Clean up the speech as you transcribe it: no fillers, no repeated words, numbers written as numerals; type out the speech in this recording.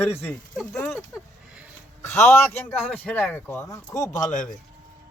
ধরেছি, কিন্তু খাওয়া কেঙ্কা হবে সেটা আগে কওয়া আমার খুব ভালো হবে।